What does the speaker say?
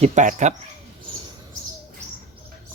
ที่ 8 ครับ